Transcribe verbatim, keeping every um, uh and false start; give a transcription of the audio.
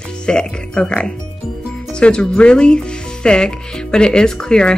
Thick, okay. So it's really thick, but it is clear. I